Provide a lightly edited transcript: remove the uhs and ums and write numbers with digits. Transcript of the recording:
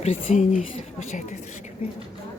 Прицінність. Вибачайте трошки.